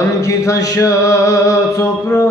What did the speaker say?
Sanki taşa toprağa.